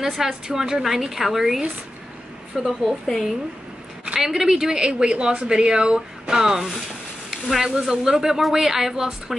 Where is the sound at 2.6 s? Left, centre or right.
Centre.